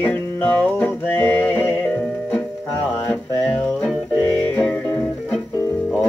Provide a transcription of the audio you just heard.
You know then how I felt, dear.